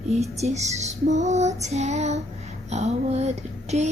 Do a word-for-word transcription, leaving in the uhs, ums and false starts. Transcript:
It is a small town, I would.